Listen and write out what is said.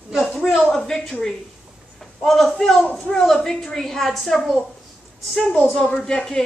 The thrill of victory. While the thrill of victory had several symbols over decades.